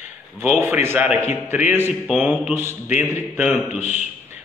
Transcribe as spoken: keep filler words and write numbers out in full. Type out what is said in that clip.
Vou frisar aqui treze pontos dentre tantos.